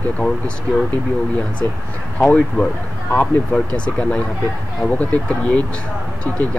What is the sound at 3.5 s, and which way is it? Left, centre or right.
Speech, centre.